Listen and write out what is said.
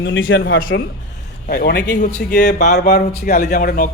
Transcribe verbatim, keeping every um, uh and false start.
Indonesian version. অনেকেই হচ্ছে গিয়ে বারবার হচ্ছে গিয়ে আলিজা আমারে নক।